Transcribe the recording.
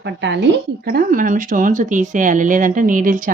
పట్టాలి. ఇక్కడ మనం స్టోన్స్ తీసేయాలి, లేదంటే నీడిల్.